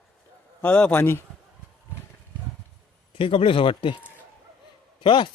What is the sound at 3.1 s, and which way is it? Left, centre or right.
Speech, left.